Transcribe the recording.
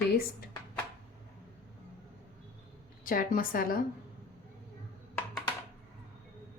Paste, chaat masala.